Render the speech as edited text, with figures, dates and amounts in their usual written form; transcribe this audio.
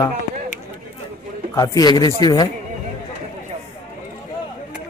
काफ़ी एग्रेसिव है।